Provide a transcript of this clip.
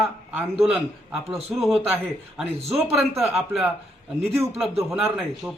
आंदोलन आपलं सुरू होत आहे आणि जोपर्यंत आपला निधी उपलब्ध होणार नाही तो.